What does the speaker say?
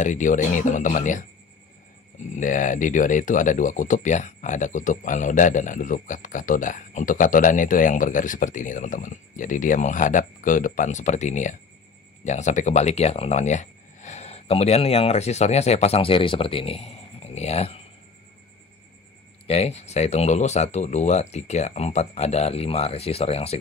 Dari dioda ini teman-teman ya. Di dioda itu ada dua kutub ya, ada kutub anoda dan ada kutub katoda. Untuk katodanya itu yang bergaris seperti ini teman-teman. Jadi dia menghadap ke depan seperti ini ya. Jangan sampai kebalik ya teman-teman ya. Kemudian yang resistornya saya pasang seri seperti ini. Ini ya. Oke, saya hitung dulu 1, 2, 3, 4, ada 5 resistor yang saya